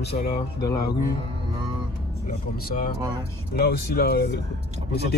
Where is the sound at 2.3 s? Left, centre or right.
Left.